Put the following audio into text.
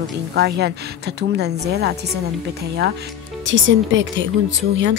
Inkar hian thla thum dan zelah thisen an pe thei a. Thisen pek theih hun chhung hian.